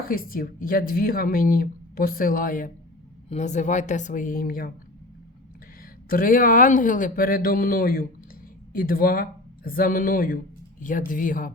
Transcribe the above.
Захистів Ядвіга мені посилає. Називайте своє ім'я. Три ангели передо мною і два за мною. Ядвіга.